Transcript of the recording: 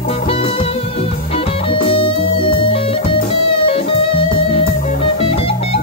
(no speech)